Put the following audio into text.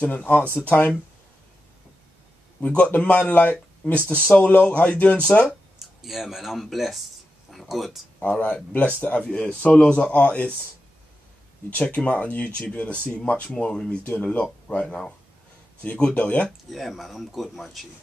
And answer time. We got the man like Mr. Soulo. How you doing, sir? Yeah, man, I'm blessed. I'm good. All right, blessed to have you here. Solo's an artist. You check him out on YouTube, you're going to see much more of him. He's doing a lot right now. So you're good though, yeah? Yeah, man, I'm good, my G.